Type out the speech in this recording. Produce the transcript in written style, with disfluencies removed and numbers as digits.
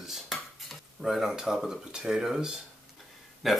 Right on top of the potatoes. Now,